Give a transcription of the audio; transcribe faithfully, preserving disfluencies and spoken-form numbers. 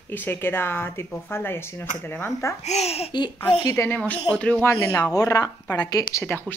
Y se queda tipo falda y así no se te levanta. Y aquí tenemos otro igual en la gorra para que se te ajuste.